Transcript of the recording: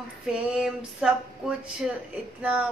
Fame सब कुछ इतना।